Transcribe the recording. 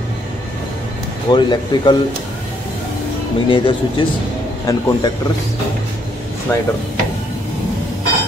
और electrical miniature switches and contactors Schneider.